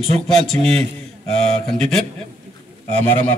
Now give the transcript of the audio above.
Sokgipa an·chingni candidate Maram.